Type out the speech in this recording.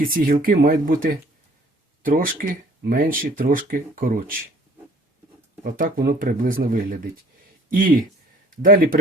І ці гілки мають бути трошки менші, трошки коротші. Отак воно приблизно виглядить. І далі.